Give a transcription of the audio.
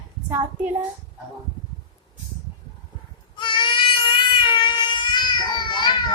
சாப்பிட்டீங்களா?